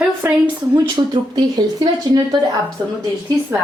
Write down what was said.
Hello friends, હું છું તૃપ્તિ. હેલ્સીવા channel પર આપ સૌનું દિલથી સ્વાગત.